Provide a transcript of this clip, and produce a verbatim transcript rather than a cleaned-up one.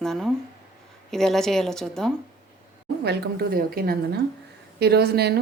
ఇది ఎలా చేయాలో చూద్దాం. Welcome to Devaki Nandana. ఈరోజు నేను.